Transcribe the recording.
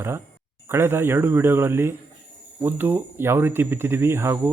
ಕಳೆದ ಎರಡು ವಿಡಿಯೋಗಳಲ್ಲಿ ಉದ್ದು ಯಾವ ರೀತಿ ಬಿತ್ತಿದ್ದೀವಿ ಹಾಗೂ.